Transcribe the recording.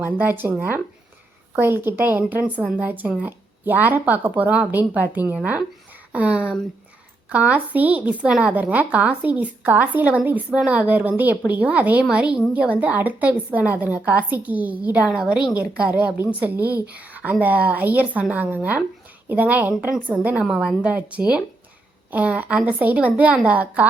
வந்தாச்சுங்க. கோயில்கிட்ட என்ட்ரன்ஸ் வந்தாச்சுங்க. யாரை பார்க்க போகிறோம் அப்படின்னு பார்த்தீங்கன்னா காசி விஸ்வநாதருங்க. காசியில் வந்து விஸ்வநாதர் வந்து எப்படியோ அதே மாதிரி இங்கே வந்து அடுத்த விஸ்வநாதருங்க. காசிக்கு ஈடானவர் இங்கே இருக்கார் அப்படின்னு சொல்லி அந்த ஐயர் சொன்னாங்கங்க. இதங்க என்ட்ரன்ஸ் வந்து நம்ம வந்தாச்சு. அந்த சைடு வந்து அந்த.